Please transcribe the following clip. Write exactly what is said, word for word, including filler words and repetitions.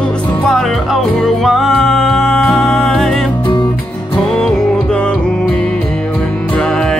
The water over wine. Hold the wheel and drive.